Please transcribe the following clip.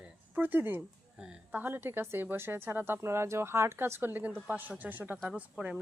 প্রতিদিন? হ্যাঁ। তাহলে ঠিক আছে, এই বয়সে। ছাড়া তো আপনারা যে হার্ড কাজ করলে কিন্তু 500-600 টাকা রোজ পড়ে।